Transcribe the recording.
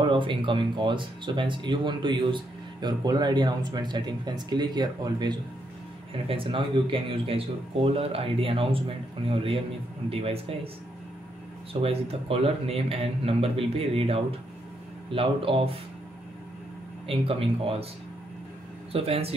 Of incoming calls. So friends, you want to use your caller ID announcement setting, friends, click here always, and friends, now you can use guys your caller ID announcement on your Realme phone device guys. So guys, the caller name and number will be read out loud of incoming calls. So friends,